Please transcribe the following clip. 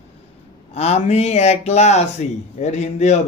আমি একলা আছি, এর হিন্দি হবে।